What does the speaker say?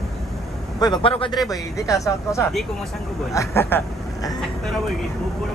Boy, magparo ka dire boy, di ka sa kosa. Di ko masanggo boy. Sakto ra boy, bubo.